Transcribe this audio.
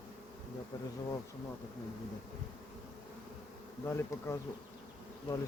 Я переживав, що маток не буде. Далі покажу. Далі.